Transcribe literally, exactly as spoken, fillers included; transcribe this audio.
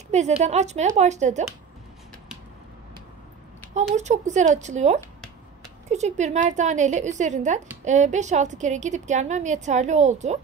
Bezeden açmaya başladım. Hamur çok güzel açılıyor. Küçük bir merdane ile üzerinden beş altı kere gidip gelmem yeterli oldu.